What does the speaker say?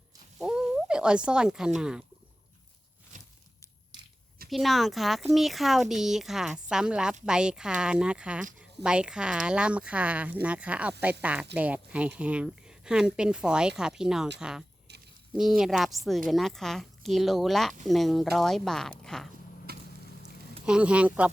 โอ้ย อ่อนซ้อนขนาด พี่น้องคะ มีข่าวดีค่ะ สำหรับใบข่านะคะ ใบข่า ลำข่านะคะ เอาไปตากแดดให้แห้ง หั่นเป็นฝอยค่ะพี่น้องค่ะ มีรับซื้อนะคะ กิโลละ 100 บาทค่ะ แห้งๆ ก